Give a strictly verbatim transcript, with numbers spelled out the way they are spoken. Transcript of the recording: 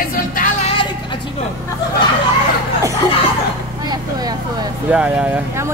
¡Soltala, Erika! Ah, chino. Ya estuvo, ya estuvo, ya estuvo. Ya, ya, ya.